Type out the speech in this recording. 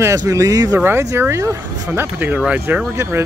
As we leave the rides area, from that particular rides area, we're getting ready.